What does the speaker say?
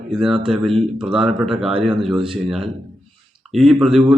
ഇതിനകത്തെ വലിയ പ്രധാനപ്പെട്ട കാര്യമെന്ന് ചോദിച്ചു കഴിഞ്ഞാൽ, ഈ പ്രതികൂല